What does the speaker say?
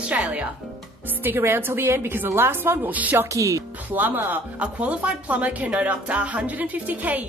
Australia. Stick around till the end because the last one will shock you. Plumber. A qualified plumber can earn up to 150k.